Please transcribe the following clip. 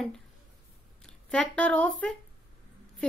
Factor of.